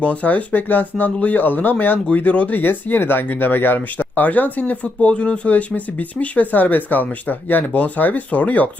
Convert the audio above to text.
Bonservis beklentisinden dolayı alınamayan Guido Rodriguez yeniden gündeme gelmişti. Arjantinli futbolcunun sözleşmesi bitmiş ve serbest kalmıştı. Yani bonservis sorunu yoktu.